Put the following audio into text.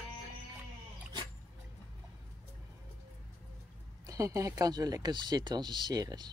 Hij kan zo lekker zitten, onze Ceres.